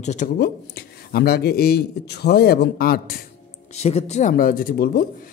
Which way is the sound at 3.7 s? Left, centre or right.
Left.